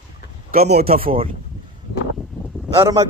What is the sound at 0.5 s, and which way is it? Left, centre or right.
Speech, right.